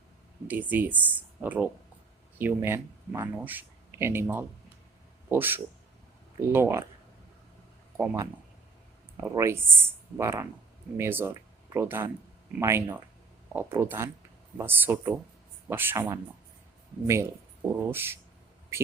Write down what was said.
Disease রোগ। Human মানুষ, animal পশু। লোয়ার কমানো, রেইজ বাড়ানো। মেজর প্রধান, মাইনর অপ্রধান বা ছোট বা সামান্য। মেল পুরুষ।